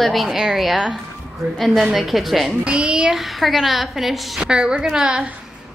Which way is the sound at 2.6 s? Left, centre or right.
Centre.